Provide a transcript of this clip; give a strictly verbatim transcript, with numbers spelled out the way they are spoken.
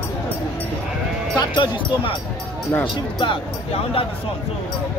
Capture the stomach. Now. Shift back. They are under the sun. So.